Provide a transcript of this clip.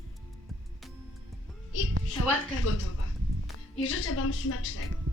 I sałatka gotowa. I życzę Wam smacznego.